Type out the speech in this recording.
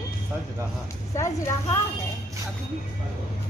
सज रहा है अभी।